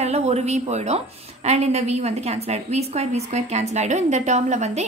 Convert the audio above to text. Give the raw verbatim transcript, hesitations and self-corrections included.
ஒரு வி போயிடும் அண்ட் இந்த வி வந்து கேன்சல் ஆகிடும். V square v square cancel ஆகிடும். இந்த டேர்மில் வந்து.